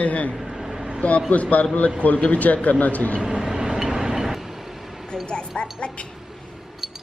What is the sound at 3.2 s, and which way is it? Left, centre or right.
Vehicle, right.